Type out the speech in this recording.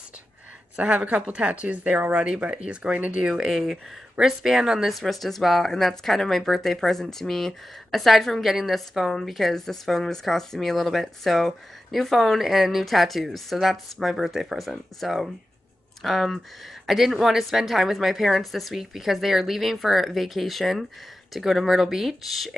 So I have a couple tattoos there already, but he's going to do a wristband on this wrist as well, and that's kind of my birthday present to me, aside from getting this phone, because this phone was costing me a little bit. So new phone and new tattoos. So that's my birthday present. So I didn't want to spend time with my parents this week because they are leaving for vacation to go to Myrtle Beach.